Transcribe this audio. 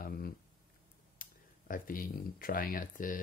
I've been trying out the